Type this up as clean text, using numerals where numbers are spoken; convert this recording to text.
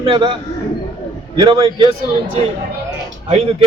మీద 20 కేసుల నుంచి 5.